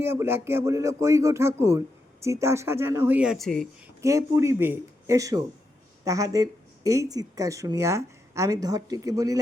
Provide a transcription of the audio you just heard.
ডাকিয়া বলিল, কই গো ঠাকুর, চিতা সাজানো হইয়াছে, কে পুড়িবে, এসো। তাহাদের এই চিৎকার শুনিয়া আমি ধরটিকে বলিলাম।